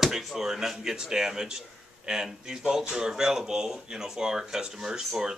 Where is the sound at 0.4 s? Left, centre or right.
Centre.